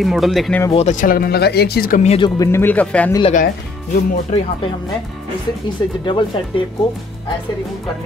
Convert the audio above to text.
Model देखने में बहुत अच्छा लगने लगा। एक चीज़ कमी है जो विंडमिल का फ़ैन नहीं लगा है, जो मोटर यहाँ पे हमने इस double side tape को ऐसे रिमूव करने।